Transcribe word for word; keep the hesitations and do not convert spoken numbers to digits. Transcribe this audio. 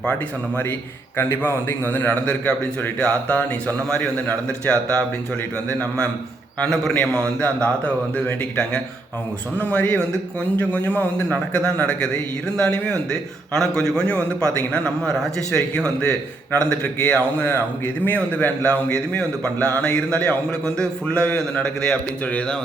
பாட்டி சொன்ன மாதிரி கண்டிப்பாக வந்து இங்கே வந்து நடந்திருக்கு அப்படின்னு சொல்லிட்டு, ஆத்தா நீ சொன்ன மாதிரி வந்து நடந்துருச்சு ஆத்தா அப்படின்னு சொல்லிட்டு வந்து நம்ம அன்னபூர்ணி அம்மா வந்து அந்த ஆத்தாவை வந்து வேண்டிக்கிட்டாங்க. அவங்க சொன்ன மாதிரியே வந்து கொஞ்சம் கொஞ்சமாக வந்து நடக்க தான் நடக்குது. இருந்தாலுமே வந்து ஆனால் கொஞ்சம் கொஞ்சம் வந்து பார்த்திங்கன்னா நம்ம ராஜேஸ்வரிக்கும் வந்து நடந்துகிட்ருக்கு. அவங்க அவங்க எதுவுமே வந்து வேண்டல, அவங்க எதுவுமே வந்து பண்ணல, ஆனால் இருந்தாலே அவங்களுக்கு வந்து ஃபுல்லாகவே வந்து நடக்குதே அப்படின்னு சொல்லி தான்.